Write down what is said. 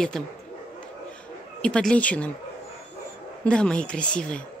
И подлеченным. Да, мои красивые.